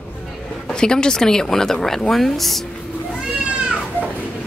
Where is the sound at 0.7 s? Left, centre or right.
Centre.